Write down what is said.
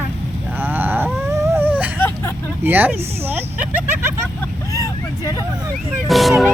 Ah. Yes.